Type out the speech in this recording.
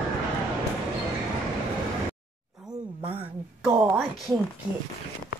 Oh my god, I can't get.